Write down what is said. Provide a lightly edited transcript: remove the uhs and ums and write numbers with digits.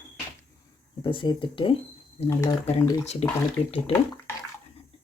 இப்போ சேர்த்துட்டு இது நல்லா ஒரு கரண்டி வச்சு இப்படி கலக்கி விட்டுட்டு.